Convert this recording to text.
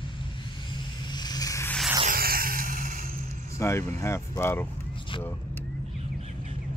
It's not even half bottle, so.